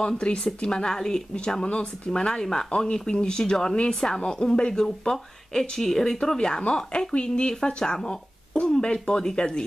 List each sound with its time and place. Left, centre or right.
0.0 s speech: centre